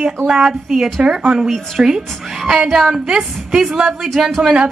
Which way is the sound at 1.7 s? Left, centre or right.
Centre.